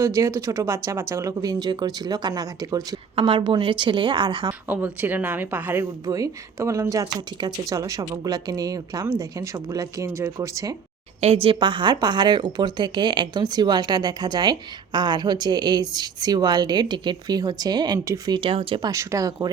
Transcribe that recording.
তো যেহেতু ছোট বাচ্চাগুলো খুব এনজয় করছিল, কান্নাকাটি করছিল। আমার বোনের ছেলে আরহাম, ও বলছিল না আমি পাহাড়ে উঠবই। তো বললাম যে আচ্ছা ঠিক আছে চলো, সবগুলাকে নিয়ে উঠলাম। দেখেন সবগুলাকে এনজয় করছে। এই যে পাহাড়ের উপর থেকে একদম সি ওয়ার্ল্ডটা দেখা যায়। আর হচ্ছে এই সি ওয়ার্ল্ডের টিকিট ফি হচ্ছে, এন্ট্রি ফিটা হচ্ছে 500 টাকা করে।